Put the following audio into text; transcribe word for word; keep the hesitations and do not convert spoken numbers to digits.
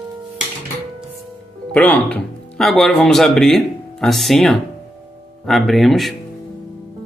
Pronto. Agora vamos abrir assim, ó. Abrimos.